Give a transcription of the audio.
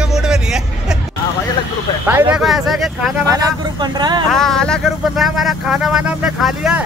Mood में नहीं है। हाँ भाई अलग ग्रुप है भाई। देखो ऐसा है कि खाना वाना अलग ग्रुप बन रहा है। हाँ अलग ग्रुप बन रहा है हमारा। खाना वाना हमने खा लिया है।